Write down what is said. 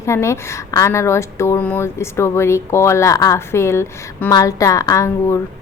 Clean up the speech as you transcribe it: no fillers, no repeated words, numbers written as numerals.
এখানে আনারস, তরমুজ, স্ট্রবেরি, কলা, আপেল, মালটা, আঙ্গুর।